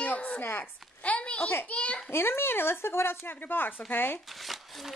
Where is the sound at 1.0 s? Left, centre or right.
Left.